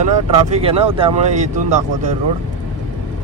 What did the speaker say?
ना, ट्रॅफिक आहे ना, त्यामुळे इथून दाखवतोय रोड.